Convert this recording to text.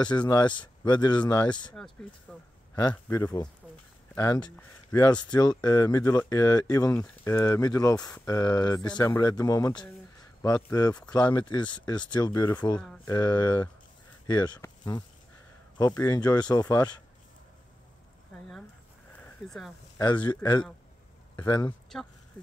This is nice. Weather is nice. Oh, it's beautiful. Huh? Beautiful. And we are still even middle of December at the moment, but the climate is still beautiful here. Hmm? Hope you enjoy so far. I am. Güzel. As Güzel. Efendim? Çok.